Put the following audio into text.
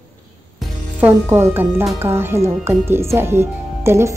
Phone call kan lak a, hello kan tih ziah hi.